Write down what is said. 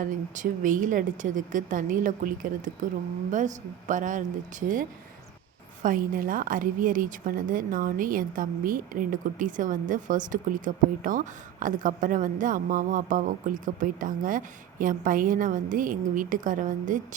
இருந்துச்சு. வெயில் அடித்ததுக்கு தண்ணியில் குளிக்கிறதுக்கு ரொம்ப சூப்பராக இருந்துச்சு. ஃபைனலாக அருவியை ரீச் பண்ணது நானும் என் தம்பி ரெண்டு குட்டீஸும் வந்து ஃபர்ஸ்ட்டு குளிக்க போயிட்டோம். அதுக்கப்புறம் வந்து அம்மாவும் அப்பாவும் குளிக்க போயிட்டாங்க. என் பையனை வந்து எங்கள் வீட்டுக்காரர் வந்து.